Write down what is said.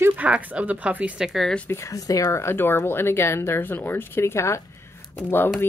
Two packs of the puffy stickers because they are adorable. And again, there's an orange kitty cat. Love